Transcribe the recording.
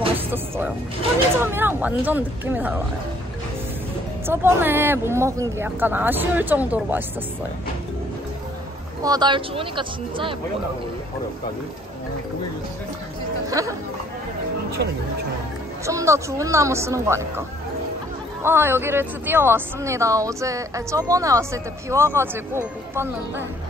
맛있었어요. 편의점이랑 완전 느낌이 달라요. 저번에 못 먹은 게 약간 아쉬울 정도로 맛있었어요. 와, 날 좋으니까 진짜 예뻐, 여기. 바로 옆까지. 3,000원이요, 3,000원. 좀 더 좋은 나무 쓰는 거 아닐까? 와, 여기를 드디어 왔습니다. 어제, 아니, 저번에 왔을 때 비 와가지고 못 봤는데.